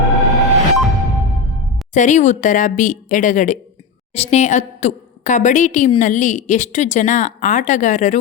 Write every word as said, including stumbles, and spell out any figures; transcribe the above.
ಸರಿ ಉತ್ತರ ಬಿ ಎಡಗಡೆ. ಪ್ರಶ್ನೆ ಹತ್ತು: ಕಬಡ್ಡಿ ಟೀಮ್ನಲ್ಲಿ ಎಷ್ಟು ಜನ ಆಟಗಾರರು?